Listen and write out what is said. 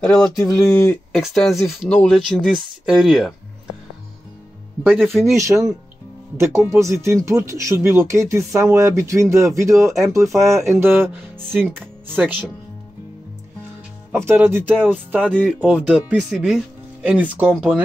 relatively extensive knowledge in this area. By definition, the composite input should be located somewhere between the video amplifier and the sync section. After a detailed study of the PCB and its components,